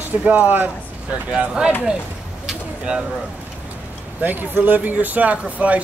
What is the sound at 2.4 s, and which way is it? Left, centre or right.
Bird, centre.